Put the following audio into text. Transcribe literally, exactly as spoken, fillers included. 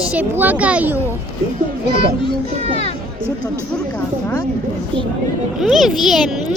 Się błagają. Co to czwórka, tak? Nie wiem.